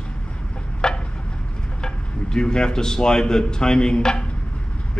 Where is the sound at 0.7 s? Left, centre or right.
Centre.